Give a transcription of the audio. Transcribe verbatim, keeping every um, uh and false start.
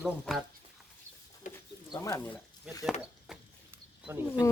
ลมพัด ประมาณนี้แหละเม็ดเจ็ดแหละ ตอนนี้ก็เป็น